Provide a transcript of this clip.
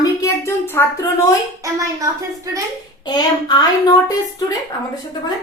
আমি কি একজন ছাত্র নই? Am I not a student? Am I not a student? আমাদের সাথে বলেন।